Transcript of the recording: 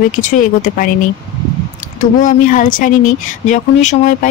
কিছু এগোতে পারিনি। তবুও আমি হাল ছাড়িনি, যখনই সময় পাই।